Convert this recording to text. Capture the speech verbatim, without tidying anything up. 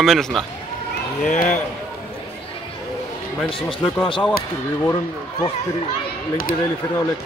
Munum svona? Ég menn svona slökuðu aðeins á aftur. Við vorum flottir lengi vel í fyrri hálfleik.